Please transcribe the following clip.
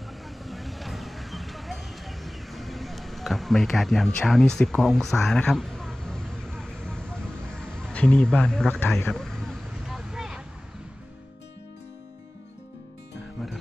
ครับบรรยากาศยามเช้านี้10 กว่าองศานะครับ ที่นี่บ้านรักไทยครับ มา